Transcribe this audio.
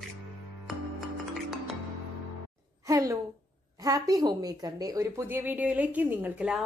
Hello, happy home മേക്കറിന്റെ ഒരു പുതിയ വീഡിയോയിലേക്ക് നിങ്ങൾക്ക്.